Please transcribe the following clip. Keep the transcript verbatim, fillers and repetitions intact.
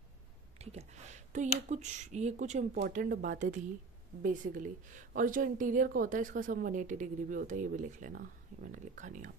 ठीक है। तो ये कुछ ये कुछ इंपॉर्टेंट बातें थी बेसिकली। और जो इंटीरियर का होता है इसका सम one eighty degree भी होता है, ये भी लिख लेना, ये मैंने लिखा नहीं यहाँ।